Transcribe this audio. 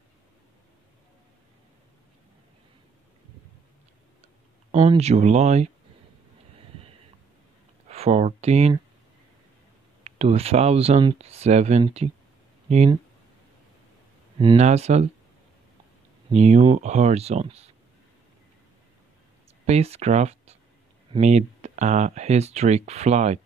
On July 14, 2017, NASA's New Horizons spacecraft made a historic flight.